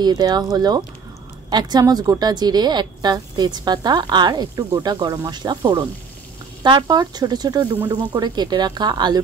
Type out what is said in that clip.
দিয়ে দেওয়া হলো 1 চামচ গোটা জিরে, একটা তেজপাতা আর একটু গোটা গরম মশলা ফোড়ন। তারপর ছোট ছোট ডুমো ডুমো করে কেটে রাখা আলুর।